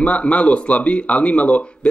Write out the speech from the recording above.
Malo slabiji, ali nimalo.